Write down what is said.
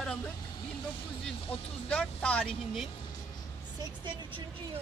Aralık 1934 tarihinin 83. Yıl.